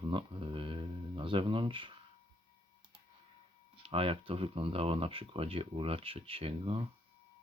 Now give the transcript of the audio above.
Na zewnątrz. A jak to wyglądało na przykładzie ula trzeciego?